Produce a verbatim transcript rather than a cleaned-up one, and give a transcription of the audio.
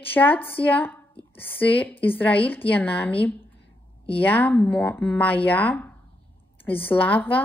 Встречаться с израильтянами, я моя слава.